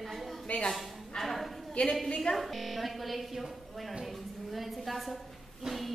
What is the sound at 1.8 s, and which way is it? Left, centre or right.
Speech, left.